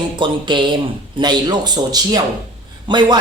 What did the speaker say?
กลเกมในโลกโซเชียล ไม่ว่า